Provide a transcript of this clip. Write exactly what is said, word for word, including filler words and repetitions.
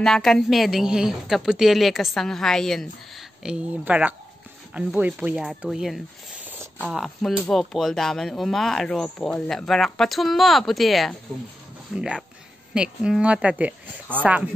Na kan me ding hi kapute le ka sang hain e barak an bui puya tu hin a hmul vo pol da man uma aro pol le barak pathum mo pute thum nek ngota te sa.